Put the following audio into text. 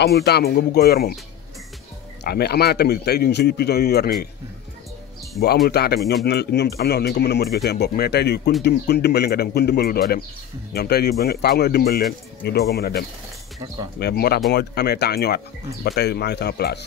Amul temps moom nga bëgg koo yor moom. Waaw, mais amaana tamit tey jii suñu pigeon yi ñu yor nii, boo amul temps tamit ñoom dina ñoom am na dañu ko mën a motiver seen bopp. Mais tey jii kun dimbali nga dem, kun dimbali doo dem. Ñoom tey jii ba nga faaw nga dimbali leen ñu doog a mën a dem. Mais moo tax ba ma amee temps ñëwaat. Ba tey maa ngi sama place.